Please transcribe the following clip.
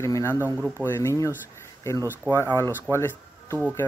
Discriminando a un grupo de niños a los cuales tuvo que